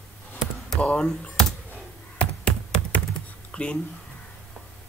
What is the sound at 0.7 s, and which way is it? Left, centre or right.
Speech, left.